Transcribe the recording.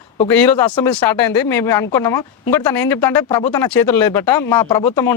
ఒక ఈ రోజు అసెంబ్లీ స్టార్ట్ అయింది, మేము అనుకున్నాము. ఇంకోటి తను ఏం చెప్తా అంటే ప్రభుత్వం నా చేతుల్లో లేదు బట్ట మా ప్రభుత్వం.